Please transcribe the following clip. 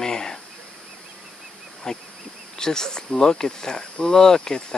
Man, like, just look at that. Look at that.